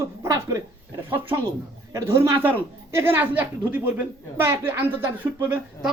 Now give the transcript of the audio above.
হঠাৎ করে। এটা সৎসঙ্গ, এটা ধর্মীয় আচরণ। এখানে আসলে একটু ধুতি পরবেন বা একটু আন্তর্জাতিক স্যুট পরবেন।